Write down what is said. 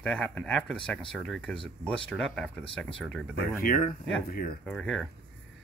That happened after the second surgery because it blistered up after the second surgery. But they were here? Yeah, over here. Over here.